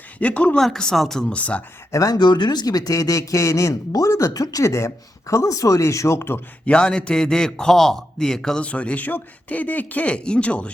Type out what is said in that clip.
Ya kurumlar kısaltılmışsa? Efendim gördüğünüz gibi TDK'nin bu arada Türkçe'de kalın söyleyiş yoktur. Yani TDK diye kalın söyleyiş yok. TDK ince olacak.